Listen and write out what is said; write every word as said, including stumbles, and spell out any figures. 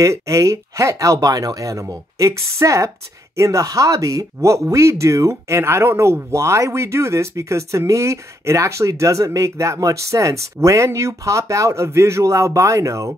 A het albino animal. Except in the hobby, what we do, and I don't know why we do this because to me, it actually doesn't make that much sense. When you pop out a visual albino,